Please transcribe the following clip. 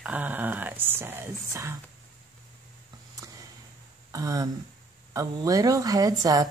Says, a little heads up.